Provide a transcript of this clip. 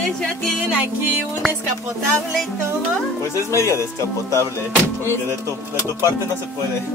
Ya tienen aquí un descapotable y todo. Pues es medio descapotable, porque de tu parte no se puede.